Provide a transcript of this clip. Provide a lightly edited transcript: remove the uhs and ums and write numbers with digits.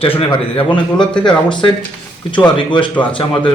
স্টেশনে পাঠিয়ে দিয়েছি। এবং এগুলোর থেকে আউটসাইড কিছু রিকোয়েস্টও আছে আমাদের।